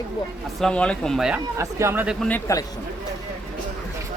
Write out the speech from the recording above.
আসসালামু আলাইকুম ভাইয়া, আজকে আমরা দেখব নেট কালেকশন।